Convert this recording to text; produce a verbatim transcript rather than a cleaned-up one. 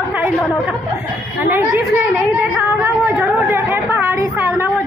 था इन दोनों का। नहीं, जिसने नहीं देखा होगा वो जरूर देखे पहाड़ी साधना, वो।